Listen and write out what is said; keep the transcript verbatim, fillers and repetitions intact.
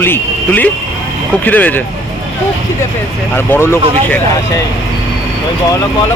তুলি তুলি খুব খিদে পেয়েছে। খুব খিদে পেয়েছে। আর বড় লোক অভিষেক। ওই বড় লোক বড়।